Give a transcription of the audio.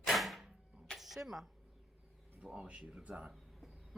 Trzyma. W osi, rdza.